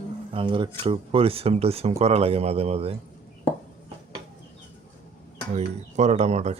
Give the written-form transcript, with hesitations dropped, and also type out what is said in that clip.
আমার একটু পরিশ্রম টরিশ্রম করা লাগে মাঝে মাঝে, ওই পরোটা মরোটা।